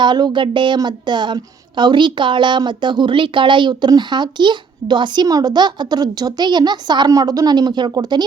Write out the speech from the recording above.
ಆಲೂಗಡ್ಡೆ ಮತ್ತು ಅವ್ರಿಕಾಳು ಮತ್ತು ಹುರುಳಿಕಾಳು ಇವತ್ರನ್ನ ಹಾಕಿ ದ್ವಾಸೆ ಮಾಡೋದು, ಅದ್ರ ಜೊತೆಗೇನ ಸಾರು ಮಾಡೋದು ನಾನು ನಿಮಗೆ ಹೇಳ್ಕೊಡ್ತೇನೆ.